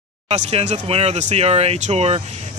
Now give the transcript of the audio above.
Ross Kenseth, winner of the CRA Tour.